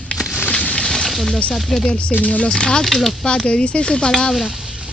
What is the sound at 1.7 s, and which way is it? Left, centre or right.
Speech, centre.